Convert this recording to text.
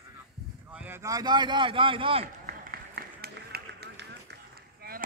Dai, dai, dai, dai, dai, dai.